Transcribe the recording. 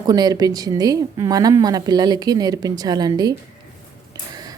నేర్పించింది మనం మన పిల్లలకి నేర్పించాలండి.